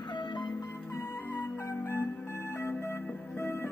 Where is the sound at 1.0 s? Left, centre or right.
Left.